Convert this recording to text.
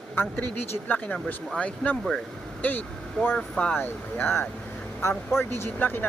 Ang 3-digit lucky numbers mo ay number 8, 4, 5. Ayan. Ang 4-digit lucky